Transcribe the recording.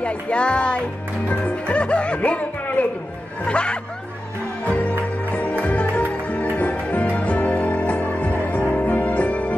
Ay, ay. El uno para el otro.